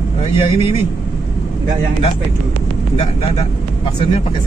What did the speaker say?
Yang ini. Enggak, yang ini Enggak. Speedo. Enggak. Maksudnya pakai.